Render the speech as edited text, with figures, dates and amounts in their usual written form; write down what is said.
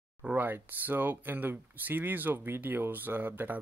Right, so in the series of videos that I've